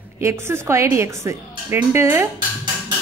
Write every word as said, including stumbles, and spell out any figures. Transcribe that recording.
X squared x ரெண்டு.